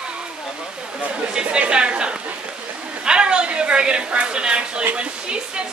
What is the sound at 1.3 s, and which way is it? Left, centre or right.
Speech, right.